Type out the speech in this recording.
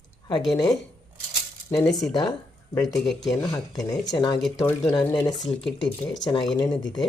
ಹಾಗೆಯೇ ನೆನೆಸಿದ ಬೆಳ್ತಿಗೆ ಅಕ್ಕಿಯನ್ನು ಹಾಕ್ತೇನೆ. ಚೆನ್ನಾಗಿ ತೊಳೆದು ನಾನು ನೆನೆಸಲಿಕ್ಕೆ ಇಟ್ಟಿದ್ದೆ, ಚೆನ್ನಾಗಿ ನೆನೆದಿದೆ.